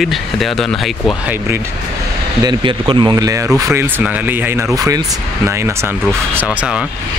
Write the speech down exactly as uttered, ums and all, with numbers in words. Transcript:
The other one haikuwa hybrid. Then pia tulikuwa tumeongelea roof rails, unaangalia hii haina roof rails na haina sunroof. Sawa sawa.